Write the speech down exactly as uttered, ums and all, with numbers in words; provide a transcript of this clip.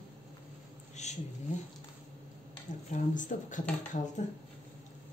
Şöyle yaprağımız da bu kadar kaldı.